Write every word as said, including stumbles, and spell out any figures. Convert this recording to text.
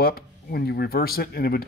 Up when you reverse it, and it would